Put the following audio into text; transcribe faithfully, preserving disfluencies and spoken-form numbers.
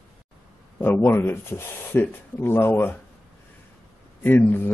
I wanted it to sit lower in.